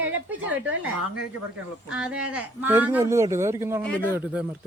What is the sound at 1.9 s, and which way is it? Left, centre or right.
A woman's voice, centre.